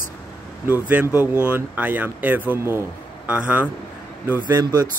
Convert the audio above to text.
November 1, I am evermore. November.